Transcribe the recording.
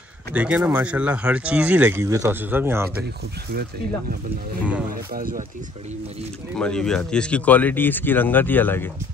देखिए ना माशाल्लाह हर चीज़ ही लगी हुई है तौसीफ साहब यहाँ पे। खूबसूरत है, हमारे पास जो आती है बड़ी मरी हुई आती है, इसकी क्वालिटी, इसकी रंगत ही अलग है।